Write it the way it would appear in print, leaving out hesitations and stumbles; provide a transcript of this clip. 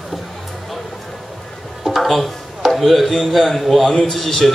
好，我们来听听看我阿怒自己写的。